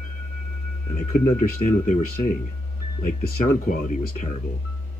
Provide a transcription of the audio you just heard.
And I couldn't understand what they were saying. Like, the sound quality was terrible.